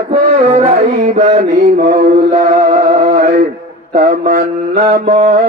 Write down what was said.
পুরাইবানি মৌলায়। তামান্না।